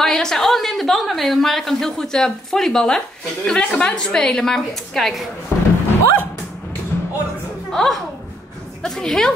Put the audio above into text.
Mayra zei, oh, neem de bal maar mee, want Mayra kan heel goed volleyballen. Kunnen we lekker buiten spelen, maar kijk. Oh! Oh, dat ging heel